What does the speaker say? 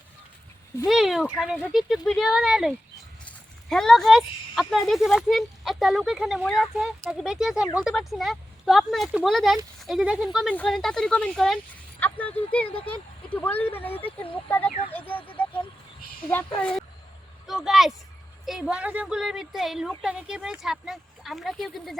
যে হোক, আমি একটা টিকটক ভিডিও বানাই। হ্যালো গাইস, আপনারা দেখতে পাচ্ছেন একটা লোক এখানে মরে আছে নাকি বেঁচে আছে আমি বলতে পারছি না। তো আপনারা একটু বলে দেন, এই যে দেখেন, কমেন্ট করেন, তাড়াতাড়ি কমেন্ট করেন। আপনারা যদি চিনে থাকেন একটু বলে দিবেন। এই যে দেখেন মুখটা দেখেন, এই যে দেখেন, এই যে আপনারা। তো গাইস, এই বন জঙ্গলের ভিতরে এই লোকটাকে কে মেরেছে আপনার আমরা কেউ কিন্তু।